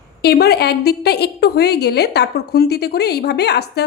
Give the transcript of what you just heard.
এবার একদিকটা একটু হয়ে গেলে তারপর খুন্তিতে করে এইভাবে আস্তে